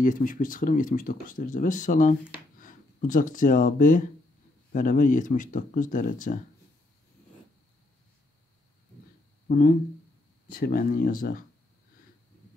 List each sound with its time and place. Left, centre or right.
0.0 s speech: left
10.5 s speech: left